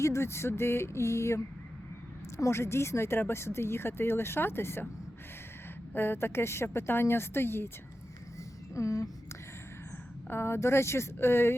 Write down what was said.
Їдуть сюди і, може, дійсно і треба сюди їхати і лишатися. Таке ще питання стоїть. До речі,